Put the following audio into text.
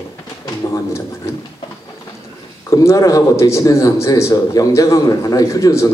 원망합니다만은 금나라하고 대치된 상태에서 양자강을 하나의 휴전선.